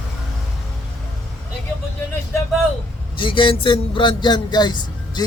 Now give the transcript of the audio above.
Thank you, Bujones Davao. G. Kensen brand yan, guys. G.